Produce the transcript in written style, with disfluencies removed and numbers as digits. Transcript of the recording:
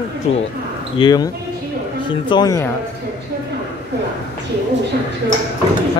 主营新左营。请勿上车。